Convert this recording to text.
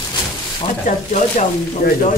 一窒咗就唔同咗。